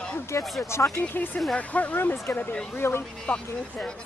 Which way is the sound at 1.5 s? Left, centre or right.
Left.